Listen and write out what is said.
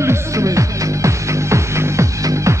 Listen to me.